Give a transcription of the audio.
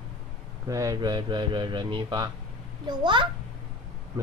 瑞瑞瑞瑞瑞咪发。有啊。